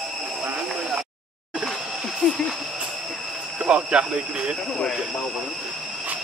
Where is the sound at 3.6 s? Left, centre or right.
Right.